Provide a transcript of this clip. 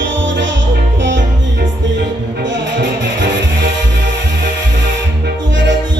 Ahora tan distinta. Tú eres.